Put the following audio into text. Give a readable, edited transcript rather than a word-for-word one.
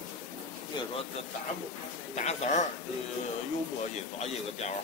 应该说这单色儿，油墨印刷印个电话。